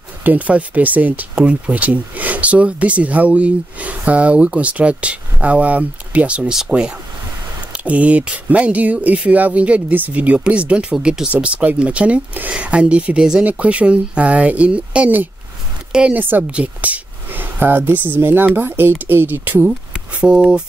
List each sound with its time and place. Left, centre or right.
0.2 s speech: right
7.7 s speech: right
16.1 s speech: right
19.9 s speech: centre